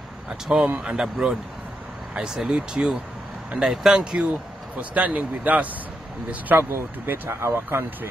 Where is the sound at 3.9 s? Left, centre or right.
Centre.